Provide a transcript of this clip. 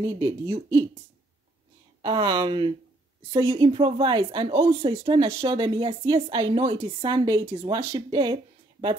Needed, you eat. So you improvise. And also he's trying to show them, yes, I know it is Sunday, it is worship day, but